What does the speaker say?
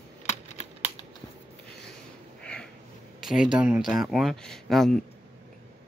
Okay, done with that one. Now,